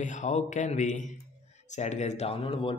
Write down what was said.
How can we set guys download wallpaper?